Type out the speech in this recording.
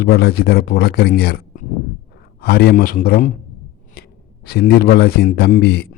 பாலாஜி தரப்பு வழக்கறிஞர் ஆரியம்மா சுந்தரம், செந்தில் பாலாஜியின் தம்பி.